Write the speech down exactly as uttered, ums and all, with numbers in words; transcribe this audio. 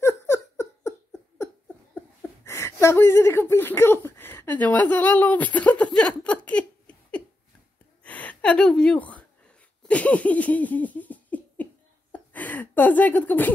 Aku jadi kepingkel. Hanya masalah lobster ternyata. Aduh, biuk. Tasnya ikut kepingkel.